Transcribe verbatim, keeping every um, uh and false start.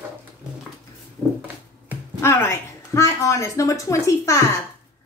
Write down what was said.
All right, high honors, number twenty-five.